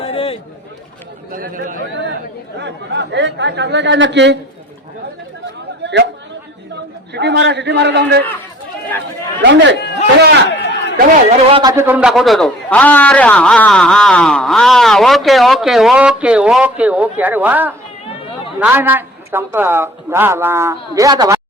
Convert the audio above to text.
ए, काय ठरलं काय नक्की? सिटी मारा, सिटी मारा, जाऊन दे, जाऊन दे. चला चला. अरे वा, काचे करून दाखवतोय तो. हा, अरे हा हा हा हा, okay okay okay okay okay. अरे वा, नाही नाही, संपला, झाला. घे आता.